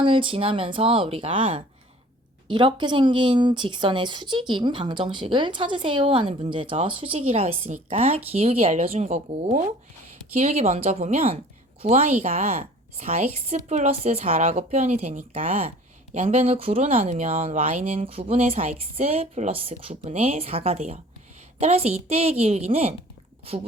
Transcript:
을 지나면서 우리가 이렇게 생긴 직선의 수직인 방정식을 찾으세요 하는 문제죠. 수직이라고 했으니까 기울기 알려준 거고, 기울기 먼저 보면 9y가 4x 플러스 4라고 표현이 되니까 양변을 9로 나누면 y는 9분의 4x 플러스 9분의 4가 돼요. 따라서 이때의 기울기는 9